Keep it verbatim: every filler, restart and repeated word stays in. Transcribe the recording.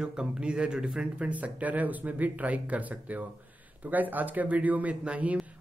जो कंपनीज है, जो different different sector है, उसमें भी ट्राई कर सकते हो। तो गाइस आज का वीडियो में इतना ही।